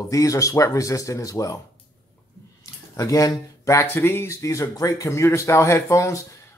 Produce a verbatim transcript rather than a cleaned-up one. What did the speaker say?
These are sweat resistant as well. Again, back to these. These are great commuter style headphones.